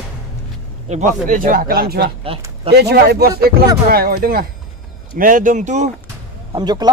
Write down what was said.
E boss, e jua, klam jua. E jua, e boss, e klam jua, oi denga. Me dum tu, ham jo klam.